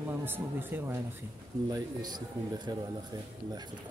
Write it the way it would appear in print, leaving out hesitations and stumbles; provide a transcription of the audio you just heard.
الله نوصلوا بخير وعلى خير. الله يوصلكم بخير وعلى خير، الله يحفظكم.